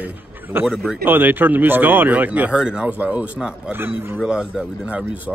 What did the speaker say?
The water break. Oh, and they turned the music on. You're like, and I heard it, and I was like, oh, snap. I didn't even realize that we didn't have music. So